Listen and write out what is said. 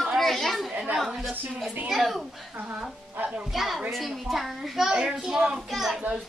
And that window in the den. Uh-huh. Out there red. Timmy Turner. Aaron's mom can make those.